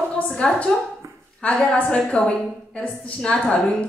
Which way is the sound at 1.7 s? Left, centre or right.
Centre.